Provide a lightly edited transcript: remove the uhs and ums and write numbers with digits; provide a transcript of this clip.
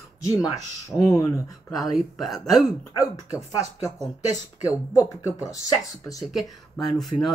De machona, pra lá e pra... Porque eu faço, porque eu aconteço, porque eu vou, porque eu processo, porque sei o quê. Mas no final.